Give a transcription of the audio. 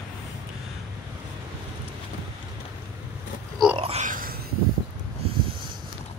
Ugh.